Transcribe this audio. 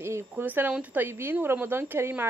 إيه. كل سنة وأنتم طيبين ورمضان كريم.